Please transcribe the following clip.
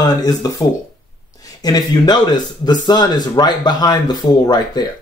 Is the Fool. And if you notice, the sun is right behind the Fool right there.